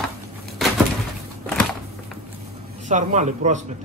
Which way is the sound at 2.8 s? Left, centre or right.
Right.